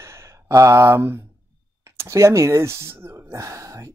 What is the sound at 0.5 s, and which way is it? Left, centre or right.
Speech, right.